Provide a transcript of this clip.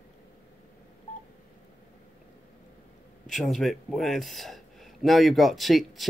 Transmit with. Now you've got